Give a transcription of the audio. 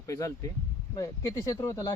रुपये झालते. बरं. किती क्षेत्र होतं?